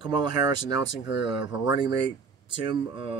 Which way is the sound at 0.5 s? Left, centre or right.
Left.